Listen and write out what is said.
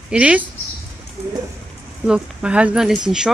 It is? Look, my husband is in shorts.